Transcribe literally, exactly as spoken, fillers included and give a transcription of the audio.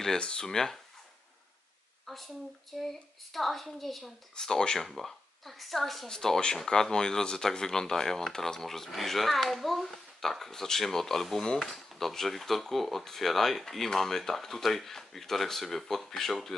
Ile jest w sumie? sto osiemdziesiąt. sto osiem chyba. Tak, sto osiem. sto osiem kart, moi drodzy, tak wygląda. Ja wam teraz może zbliżę. Album. Tak, zaczniemy od albumu. Dobrze, Wiktorku, otwieraj. I mamy tak, tutaj Wiktorek sobie podpisze, tu.